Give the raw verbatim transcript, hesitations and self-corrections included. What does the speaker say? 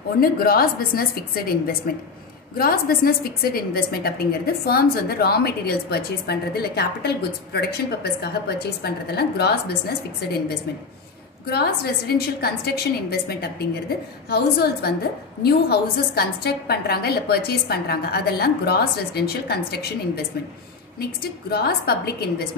ஒன்று gross business fixed investment. Gross business fixed investment அப்படிங்கிறது firms வந்து raw materials purchase பண்ணுறது இல்லை capital goods production பர்பஸ்க்காக பர்ச்சேஸ் பண்ணுறதெல்லாம் gross business fixed investment. Gross residential construction investment அப்படிங்கிறது ஹவுஸ் holds வந்து new houses construct பண்ணுறாங்க இல்லை பர்ச்சேஸ் பண்ணுறாங்க, அதெல்லாம் gross residential construction investment. Next gross public investment.